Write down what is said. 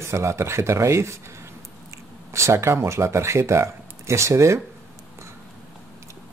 A la tarjeta raíz, sacamos la tarjeta SD.